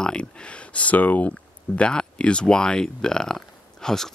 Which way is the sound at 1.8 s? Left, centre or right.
Left.